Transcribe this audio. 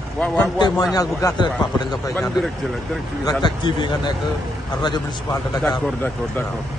Waaw. Ban témoignage bu gàtt rek, papa, dañ la koy ñaan. Ban Direct la, direct bi? Direct ak TV nga nekk ak rajo municipal de Dakar. D'accord.